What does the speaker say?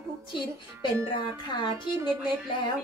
ทุกชิ้นเป็นราคาที่เน็ตๆแล้ว